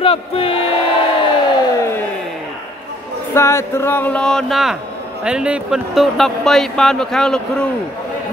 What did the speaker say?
រ៉ាហ្វីខ្សែត្រង់ល្អណាស់ហើយនេះពិន្ទុ13បានមកខាងលោកគ្រូ។